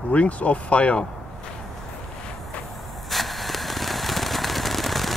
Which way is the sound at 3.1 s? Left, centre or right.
Centre.